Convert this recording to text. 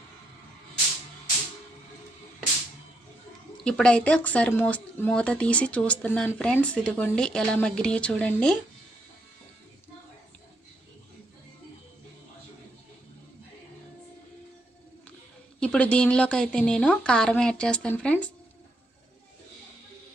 ఇప్పుడైతే ఒకసారి మూత తీసి చూస్తున్నాను ఫ్రెండ్స్. ఇదిగోండి ఎలా మగ్గినాయో చూడండి. ఇప్పుడు దీనిలోకి అయితే నేను కారం యాడ్ చేస్తాను ఫ్రెండ్స్.